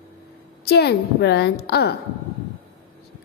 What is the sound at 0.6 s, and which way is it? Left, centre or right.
A woman's voice, left.